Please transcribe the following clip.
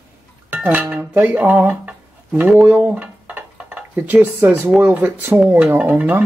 They are Royal, it just says Royal Victoria on them.